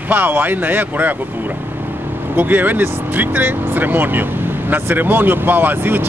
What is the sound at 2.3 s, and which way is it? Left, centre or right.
Speech, right.